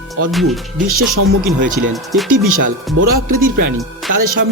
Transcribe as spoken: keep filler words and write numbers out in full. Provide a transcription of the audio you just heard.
অদ্ভুত দৃশ্যের সম্মুখীন হয়েছিলেন। একটি বিশাল বড় আকৃতির প্রাণী তাদের সামনে।